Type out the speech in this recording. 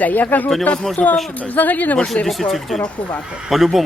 Я кажу, То невозможно та то посчитать. взагалі неможливо Больше 10 в день. порахувати. По-любому.